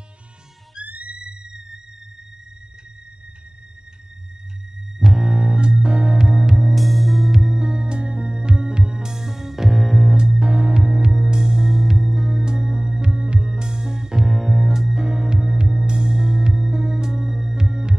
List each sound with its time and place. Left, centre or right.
0.8 s music: right
1.1 s theremin: right
4.9 s music: right
6.5 s music: centre
7.2 s music: centre
10.0 s music: right; by 12.4 s centre
12.4 s music: right
14.2 s music: centre
14.7 s music: centre